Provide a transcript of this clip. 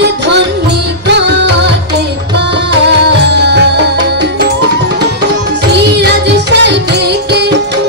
ধন নিকটে পায়। সিরাজ সাই ডেকে।